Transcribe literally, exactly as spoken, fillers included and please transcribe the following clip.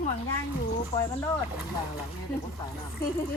ห่วงยางอยู่ปล่อยมันโดด หลังหลังเนี่ยแต่คนสายน้ำ